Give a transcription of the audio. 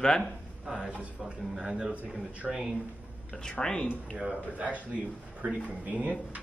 Bad? I ended up taking the train. The train? Yeah, it's actually pretty convenient.